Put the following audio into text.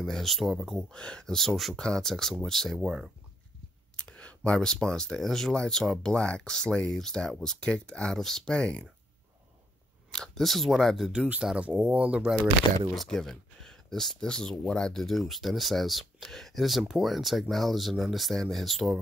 The historical and social context in which they were. My response, the Israelites are black slaves that was kicked out of Spain. This is what I deduced out of all the rhetoric that it was given. This is what I deduced. Then it says, it is important to acknowledge and understand the historical